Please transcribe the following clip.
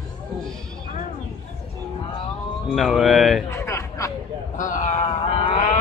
No way.